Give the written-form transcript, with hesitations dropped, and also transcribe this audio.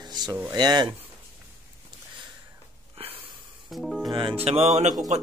So, ayan. Ayan. Sa mga nagkukot.